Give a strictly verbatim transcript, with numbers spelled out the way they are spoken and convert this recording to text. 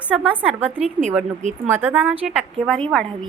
लोकसभा सार्वत्रिक निवडणुकीत मतदानाची टक्केवारी वाढावी.